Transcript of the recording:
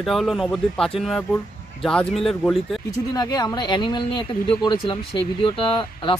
এটা হলো নবদ্বীপ প্রাচীন মায়াপুর জাহাজ মিলের গলিতে। কিছুদিন আগে আমরা অ্যানিমেল নিয়ে একটা ভিডিও করেছিলাম, সেই ভিডিওটা।